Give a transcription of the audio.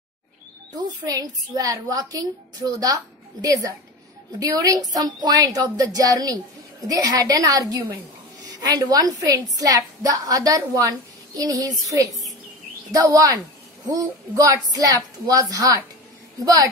Two friends were walking through the desert. During some point of the journey, they had an argument, and one friend slapped the other one in his face. The one who got slapped was hurt, but